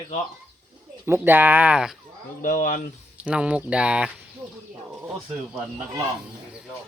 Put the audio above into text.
ก็ มุกดา มุกดาวัน น้องมุกดา โอ้ ຊື່ปานนักร้อง.